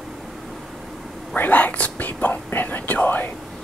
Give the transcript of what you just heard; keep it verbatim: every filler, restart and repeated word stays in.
Relax, people, and enjoy.